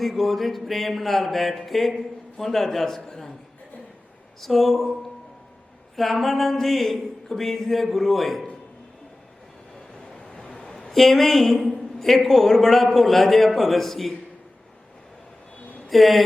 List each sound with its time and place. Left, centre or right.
0.0 s a man's voice: centre
4.4 s a man's voice: centre
6.0 s a man's voice: centre
10.2 s vehicle: centre
10.9 s a man's voice: centre
15.9 s a man's voice: centre